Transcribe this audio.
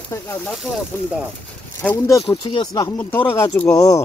제가 날것 같습니다. 해운대 구청에서는 한번 돌아가지고.